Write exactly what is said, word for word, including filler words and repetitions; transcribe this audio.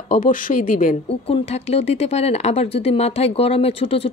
অবশ্যই দিবেন। উকুন থাকলেও দিতে পারেন, আবার যদি মাথায় গরমে ছোট ছোট।